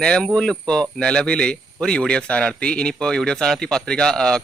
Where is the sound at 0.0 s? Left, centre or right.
Centre.